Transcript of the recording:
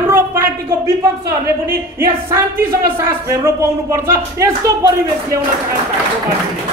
हाम्रो पार्टीको विपक्षहरूले पनि यहाँ शान्तिसँग सास फेर्न पाउनुपर्छ, यस्तो परिवेश ल्याउन चाहन्छ हाम्रो पार्टीले।